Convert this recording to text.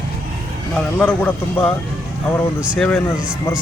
ನಾವೆಲ್ಲರೂ ಕೂಡ ತುಂಬ ಅವರ ಒಂದು ಸೇವೆಯನ್ನು.